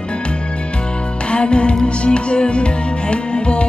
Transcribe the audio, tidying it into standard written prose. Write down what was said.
나는 지금 행복.